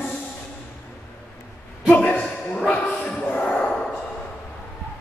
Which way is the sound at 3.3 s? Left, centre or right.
Centre.